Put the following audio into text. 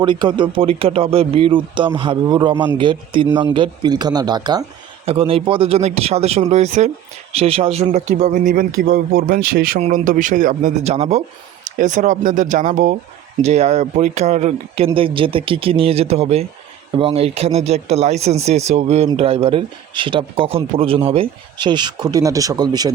পরীক্ষাটা হবে বীর উত্তম হাবিবুর রহমান গেট, 3 নং গেট, পিলখানা, ঢাকা। এখন এই পদের জন্য একটি সাজেশন রয়েছে, সেই সাজেশনটা কীভাবে নেবেন, কীভাবে পড়বেন সেই সংক্রান্ত বিষয়ে আপনাদের জানাবো। এছাড়াও আপনাদের জানাবো যে পরীক্ষার কেন্দ্রে যেতে কী কী নিয়ে যেতে হবে এবং এইখানে যে একটা লাইসেন্স রয়েছে ওবিএম ড্রাইভারের, সেটা কখন প্রয়োজন হবে, সেই খুঁটিনাটি সকল বিষয়।